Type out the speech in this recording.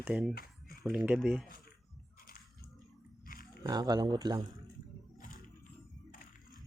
Huling gabi. Nakakalungkot lang.